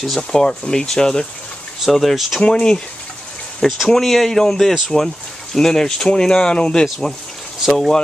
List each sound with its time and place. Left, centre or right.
0.3 s speech: centre
1.9 s speech: centre
2.4 s speech: centre
3.6 s speech: centre
7.6 s speech: centre